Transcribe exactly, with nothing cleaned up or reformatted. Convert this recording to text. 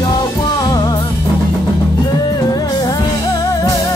Are one. Hey, hey, hey.